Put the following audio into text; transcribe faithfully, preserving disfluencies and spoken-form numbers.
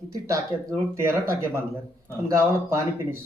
किती टाक्यात, जवळ तेरा टाक्या बांधल्यात, पण गावाला पाणी पिण्याची.